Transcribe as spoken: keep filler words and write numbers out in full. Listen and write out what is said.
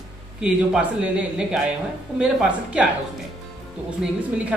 कि जो पार्सल ले ले लेके आए हैं वो मेरे पार्सल क्या है उसमें, तो उसमें इंग्लिश में लिखा।